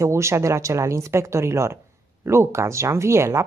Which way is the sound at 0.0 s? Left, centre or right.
Right.